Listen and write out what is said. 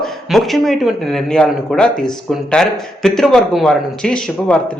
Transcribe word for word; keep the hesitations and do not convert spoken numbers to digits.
ముఖ్యమైనటువంటి నిర్ణయాలను కూడా తీసుకుంటారు. పితృవర్గం వారి నుంచి శుభవార్తలు.